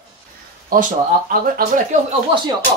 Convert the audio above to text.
Olha só, agora aqui eu vou assim, ó.